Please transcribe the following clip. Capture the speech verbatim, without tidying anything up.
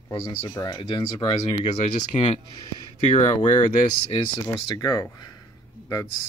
Wasn't surprised. It didn't surprise me because I just can't figure out where this is supposed to go. That's